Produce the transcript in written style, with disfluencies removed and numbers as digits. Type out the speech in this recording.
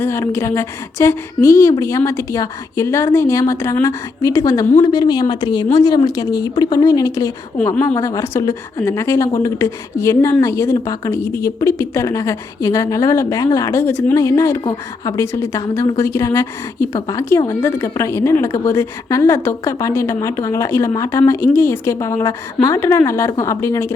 ஆரம்பிக்கிறாங்க. ச்சே, நீ இப்படி ஏமாத்திட்டியா? எல்லாரும் தான் என்னை ஏமாத்துறாங்கன்னா வீட்டுக்கு வந்த 3 பேருமே ஏமாத்துறீங்க, மூஞ்சில முழிக்காதீங்க, இப்படி பண்ணுவேன்னு நினைக்கலையே. உங்கள் அம்மா மொதல் வர சொல்லு, அந்த நகையெல்லாம் கொண்டுக்கிட்டு என்னன்னு நான் ஏதுன்னு பார்க்கணும். இது எப்படி பித்தளை நகை, எங்களை நல்ல வேளை பேங்கில் அடகு வச்சிருந்தோம்னா என்ன இருக்கும் அப்படின்னு சொல்லி தாமதம்னு குதிக்கிறாங்க. இப்போ பாக்கியம் வந்ததுக்கப்புறம் என்ன நடக்க போகுது? நல்லா தொக்கா பாண்டியன்ட்ட மாட்டுவாங்களா, இல்லை மாட்டாமல் இங்கேயும் எஸ்கேப் ஆவாங்களா? மாட்டுனா நல்லாயிருக்கும் அப்படின்னு நினைக்கிற.